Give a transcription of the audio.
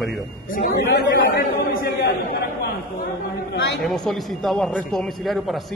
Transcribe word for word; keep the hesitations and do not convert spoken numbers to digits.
Medida. ¿El arresto domiciliario para cuánto, magistrado? Hemos solicitado arresto domiciliario para